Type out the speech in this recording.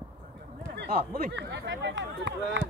Ah, moving. Good one.